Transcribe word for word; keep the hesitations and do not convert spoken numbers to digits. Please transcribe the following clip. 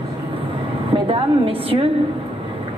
Mesdames, Messieurs,